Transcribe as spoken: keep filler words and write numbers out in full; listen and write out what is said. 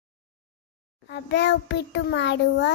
ರವೆ ಉಪ್ಪಿಟ್ಟು ಮಾಡುವ.